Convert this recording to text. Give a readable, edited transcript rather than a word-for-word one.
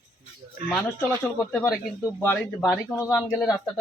মানুষ চলাচল করতে পারে, কিন্তু বাড়ি কোনো যান গেলে রাস্তাটা।